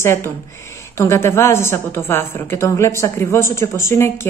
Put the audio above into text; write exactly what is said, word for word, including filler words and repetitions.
Τον. Τον κατεβάζεις από το βάθρο και τον βλέπεις ακριβώς έτσι όπως είναι και.